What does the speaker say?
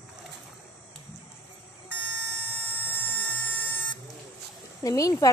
இந்த மீன்.